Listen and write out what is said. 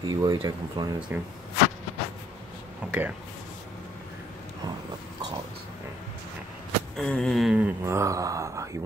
You really think I'm playing this game? Okay. Oh, I love cards. You.